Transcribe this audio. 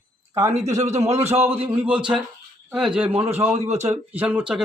কার নির্দেশে বলছে? মণ্ডল সভাপতি উনি বলছে, হ্যাঁ, যে মণ্ডল সভাপতি বলছে কিষাণ মোর্চাকে।